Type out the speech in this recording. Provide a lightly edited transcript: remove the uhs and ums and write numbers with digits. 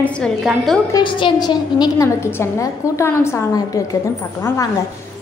Friends, welcome to kids junction. இன்றைக்கி நம்ம கிச்சனில் கூட்டானம் சால்னா எப்படி வைக்கிறதுன்னு பார்க்கலாம் வாங்க.